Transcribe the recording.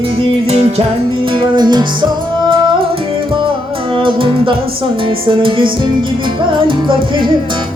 Sevdirdin kendini bana hiç sorma. Bundan sonra sana gözüm gibi ben bakarım.